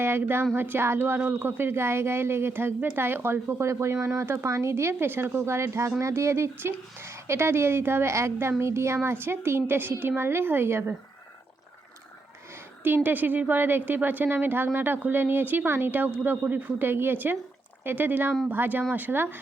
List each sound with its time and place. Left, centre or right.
0.0 s speech: right
3.6 s speech: right
12.8 s a woman's voice: right